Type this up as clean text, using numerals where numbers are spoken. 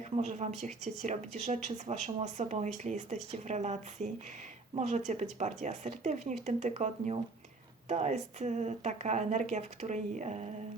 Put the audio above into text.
Może Wam się chcieć robić rzeczy z Waszą osobą, jeśli jesteście w relacji. Możecie być bardziej asertywni w tym tygodniu. To jest taka energia, w której